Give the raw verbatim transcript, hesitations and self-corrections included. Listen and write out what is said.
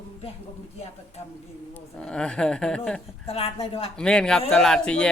แบ่งก็มีเจียประกำกินโง่ ตลาดไหนด้วย เม่นครับตลาดสี่แยก.